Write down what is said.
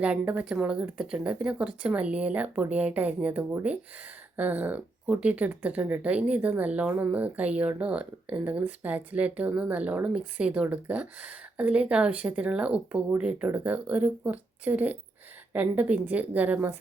2 പച്ചമുളക് എടുത്തിട്ടുണ്ട്. പിന്നെ കുറച്ച് മല്ലിയില പൊടിയായിട്ട് അരിഞ്ഞതും കൂടി കൂട്ടിയിട്ട് എടുത്തിട്ടുണ്ട് കേട്ടോ. ഇനി ഇത് നല്ലോണം ഒന്ന് കൈയോണ്ടോ എന്തെങ്കിലും സ്പാച്ചിലേറ്റോ ഒന്ന് നല്ലോണം മിക്സ് ചെയ്ത് കൊടുക്കുക. അതിലേക്ക് ആവശ്യത്തിനുള്ള ഉപ്പ് കൂടി ഇട്ട് കൊടുക്കുക. ഒരു കുറച്ചൊരു 2 പിഞ്ച് ഗരം മസാല.